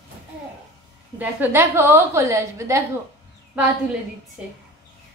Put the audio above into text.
দেখো দেখো, ও কোলে আসবে, দেখো পা তুলে দিচ্ছে।